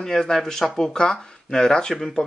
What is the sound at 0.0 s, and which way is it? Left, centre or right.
Speech, centre.